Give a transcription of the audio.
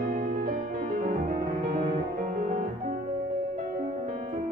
(no speech)